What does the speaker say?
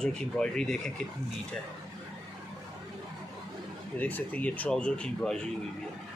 की एम्ब्रॉयडरी देखें कितनी नीट है। ये देख सकते हैं ये ट्राउज़र की एम्ब्रॉयडरी हुई हुई है।